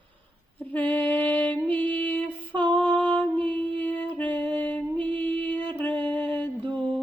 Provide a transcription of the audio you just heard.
Ре, мі, фа, мі, ре, мі, ре, до.